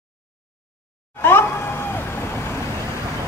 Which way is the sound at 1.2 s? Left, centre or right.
Left.